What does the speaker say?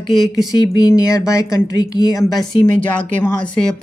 कि किसी भी near by country की एम्बेसी में जाके वहाँ से।